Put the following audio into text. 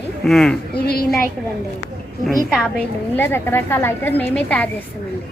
ఇది వినాయకుడు అండి. ఇది తాబేలు. ఇందులో రకరకాల ఐటమ్స్ మేమే తయారు చేస్తామండి.